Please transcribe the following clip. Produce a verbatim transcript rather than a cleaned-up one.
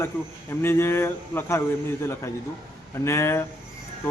લખ્યું, એમને જે લખાયું એમની રીતે લખાઈ દીધું અને.